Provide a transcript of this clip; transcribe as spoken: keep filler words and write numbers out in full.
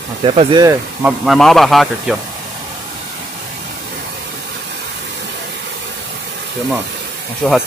Até fazer uma, armar uma barraca aqui, ó. Tem uma, uma churrasqueira.